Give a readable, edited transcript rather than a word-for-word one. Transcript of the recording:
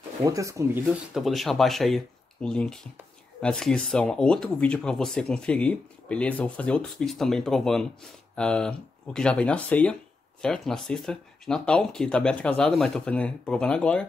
Outras comidas, então vou deixar abaixo aí o link na descrição, outro vídeo para você conferir, beleza? Vou fazer outros vídeos também provando o que já vem na ceia, certo? Na cesta de Natal, que tá bem atrasada, mas tô provando agora.